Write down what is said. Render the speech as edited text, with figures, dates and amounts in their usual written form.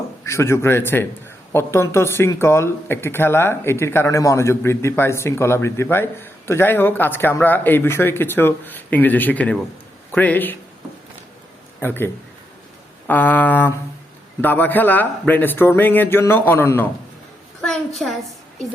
সুযোগ রয়েছে। অত্যন্ত শৃঙ্খল একটি খেলা, এটির কারণে মনোযোগ বৃদ্ধি পায়, শৃঙ্খলা বৃদ্ধি পায়। তো যাই হোক, আজকে আমরা এই বিষয়ে কিছু ইংরেজি শিখে নেব। ক্রিশ, ওকে, দাবা খেলা ব্রেন স্টর্মিং এর জন্য অনন্য। Playing chess is